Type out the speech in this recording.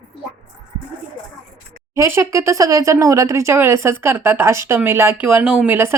हे शक्यतो सगळेजण नवरात्रीच्या वेळेसच करतात, अष्टमीला किंवा नवमीला.